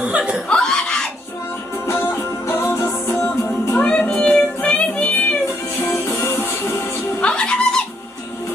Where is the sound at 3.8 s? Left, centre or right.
Left.